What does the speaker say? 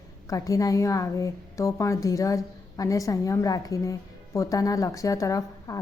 કઠિનાઈઓ આવે તો પણ ધીરજ અને સંયમ રાખીને પોતાના લક્ષ્ય તરફ.